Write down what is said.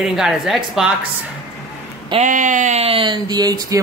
Aiden got his Xbox and the HDMI.